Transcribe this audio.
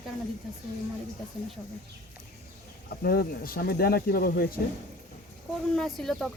কারণে দিতেছে, মারি দিতেছে না সবাই। আপনার স্বামী দেনা কিভাবে হয়েছে? করোনা ছিল তখন।